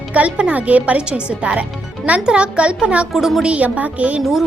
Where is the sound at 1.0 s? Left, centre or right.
Centre.